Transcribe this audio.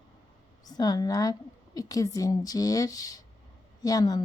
Sonra 2 zincir yanına.